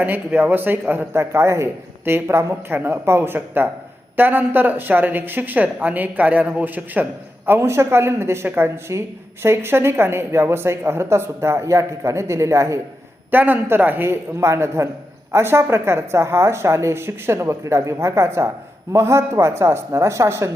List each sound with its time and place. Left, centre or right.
0.0 s speech: right
13.3 s speech: right